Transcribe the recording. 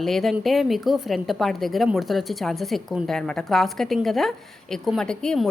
లేదంటే మీకు front part దగ్గర ముడతలు వచ్చే ఛాన్సెస్ ఎక్కువ ఉంటాయి అనమాట. క్రాస్ కటింగ్ కదా, ఎక్కువ మటుకి.